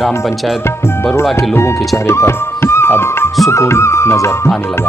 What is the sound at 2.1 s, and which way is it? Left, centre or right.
Music, left.